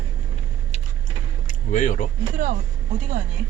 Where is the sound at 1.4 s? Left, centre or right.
Left.